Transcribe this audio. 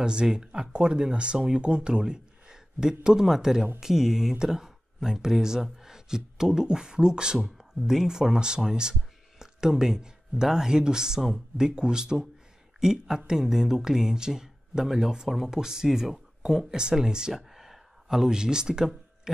Fazer a coordenação e o controle de todo o material que entra na empresa, de todo o fluxo de informações, também da redução de custo e atendendo o cliente da melhor forma possível, com excelência. A logística.